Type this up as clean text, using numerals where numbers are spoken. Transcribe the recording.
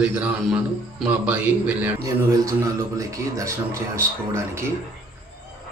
విగ్రహం హనుమాను. మా అబ్బాయి వెళ్ళాడు. నేను వెళ్తున్నా లోపలికి దర్శనం చేసుకోవడానికి.